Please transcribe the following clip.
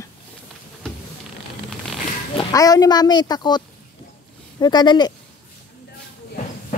Ayaw ni Mami, takot. Halika, dali.